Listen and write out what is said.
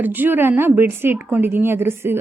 ಖರ್ಜೂರನ ಬಿಡಿಸಿ ಇಟ್ಕೊಂಡಿದ್ದೀನಿ. ಅದ್ರ.